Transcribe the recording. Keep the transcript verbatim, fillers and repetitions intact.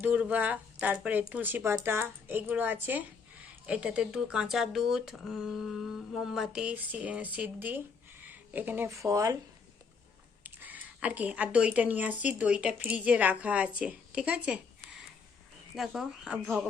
দূর্বা, তারপরে তুলসী পাতা, এগুলো আছে। এটাতে দু কাঁচা দুধ, মোমবাতি, সিদ্ধি, এখানে ফল আর কি। আর দইটা নিয়ে আসছি, দইটা ফ্রিজে রাখা আছে, ঠিক আছে। দেখো, আর ভগবান।